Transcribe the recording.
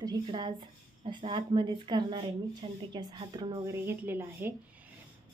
तर इकडं आज असं आतमध्येच करणार आहे मी. छानपैकी असं हातरून वगैरे घेतलेलं आहे.